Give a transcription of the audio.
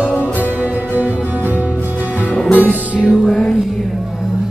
I wish you were here.